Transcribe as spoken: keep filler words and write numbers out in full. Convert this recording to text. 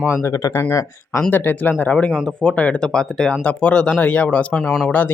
வந்துக்கிட்டு இருக்காங்க. அந்த டயத்தில் அந்த ரவுடிங்க வந்து ஃபோட்டோ எடுத்து பார்த்துட்டு அந்த போகிறது தானே ரியாவோட ஹஸ்பண்ட், அவனை விடாதீங்க.